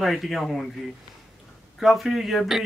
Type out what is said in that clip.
सोसाइटियाँ होंगी काफ़ी। ये भी।